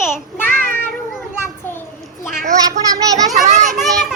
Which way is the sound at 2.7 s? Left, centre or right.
Centre.